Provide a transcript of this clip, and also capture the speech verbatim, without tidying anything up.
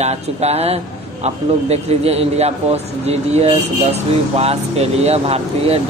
आ चुका है। आप लोग देख लीजिए, India post G D S दसवीं पास के लिए भारतीय।